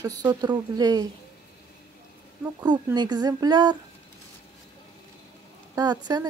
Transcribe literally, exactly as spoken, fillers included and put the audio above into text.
шестьсот рублей. Ну, крупный экземпляр. Да, цены.